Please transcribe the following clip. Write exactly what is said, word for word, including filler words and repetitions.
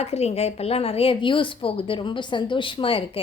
பார்க்குறீங்க. இப்போல்லாம் நிறைய வியூஸ் போகுது, ரொம்ப சந்தோஷமாக இருக்குது.